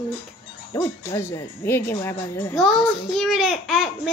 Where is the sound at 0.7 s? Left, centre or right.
Centre.